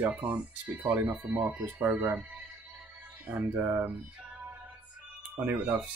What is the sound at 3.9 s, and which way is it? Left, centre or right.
Music, right.